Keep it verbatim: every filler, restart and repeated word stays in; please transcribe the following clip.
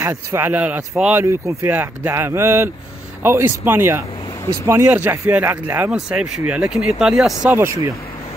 تدفع على الأطفال ويكون فيها عقد عمل، أو اسبانيا. اسبانيا رجع فيها العقد العمل صعيب شوية، لكن إيطاليا ça va شوية.